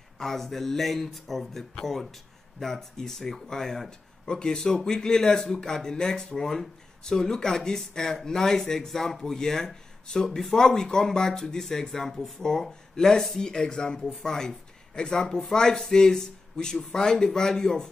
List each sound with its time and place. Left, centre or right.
0.2 s a man's voice: centre